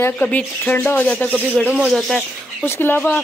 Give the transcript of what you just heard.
कभी ठंडा हो जाता है, कभी गर्म हो जाता है। उसके अलावा।